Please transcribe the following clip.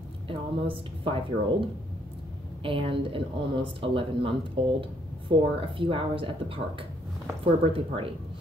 An almost 5-year-old and an almost 11-month-old for a few hours at the park for a birthday party.